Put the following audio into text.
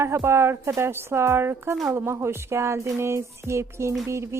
Merhaba arkadaşlar, kanalıma hoş geldiniz. Yepyeni bir